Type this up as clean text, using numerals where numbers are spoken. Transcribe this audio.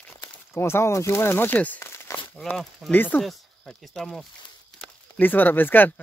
¿Cómo estamos, don Chuy? Buenas noches. Hola, buenas ¿Listo? Noches. Aquí estamos. ¿Listo para pescar?